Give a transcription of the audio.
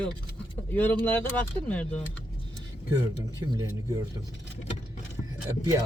Yorumlarda baktın mı Erdoğan? Gördüm, kimlerini gördüm. Bir.